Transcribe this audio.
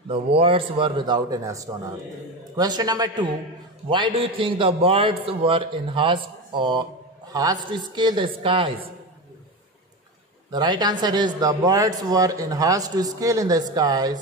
The birds were without a nest on earth. Question number 2. Why do you think the birds were in haste to scale the skies? The right answer is the birds were in haste to scale in the skies.